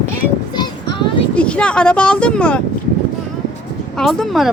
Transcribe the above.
En güzel anı. İkra, araba aldın mı? Aldın mı araba?